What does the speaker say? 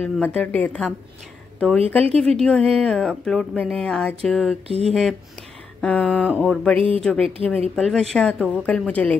Mother day था, तो ये कल की वीडियो है, अपलोड मैंने आज की है। और बड़ी जो बेटी है मेरी पलवशा, तो वो कल मुझे ले।